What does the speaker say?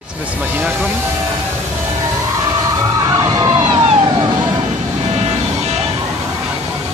Jetzt müsste Martina kommen.